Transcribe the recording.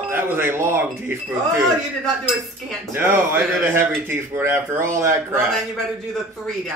That was a long teaspoon, too. Oh, you did not do a scant teaspoon. No, I did a heavy teaspoon after all that crap. Well, then you better do the 3.